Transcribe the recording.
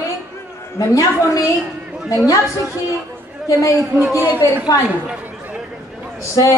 Με μια φωνή, με μια ψυχή και με εθνική υπερηφάνεια. Σε